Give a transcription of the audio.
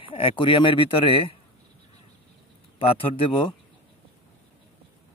অ্যাকোয়ারিয়ামের ভিতরে পাথর দেব।